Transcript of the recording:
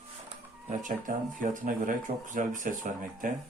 Gerçekten fiyatına göre çok güzel bir ses vermekte.